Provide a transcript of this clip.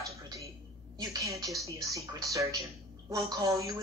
Pradeep, you can't just be a secret surgeon. We'll call you.